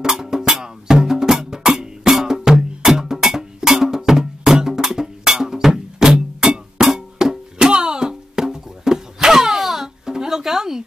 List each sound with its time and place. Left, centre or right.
0.0 s music: centre